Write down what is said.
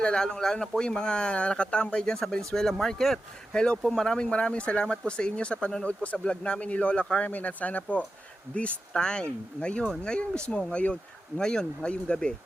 Lalong-lalo na po yung mga nakatambay dyan sa Valenzuela Market. Hello po, maraming maraming salamat po sa inyo sa panonood po sa vlog namin ni Lola Carmen at sana po this time, ngayon mismo, ngayong gabi.